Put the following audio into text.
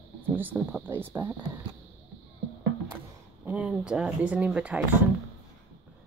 So I'm just going to pop these back. And there's an invitation.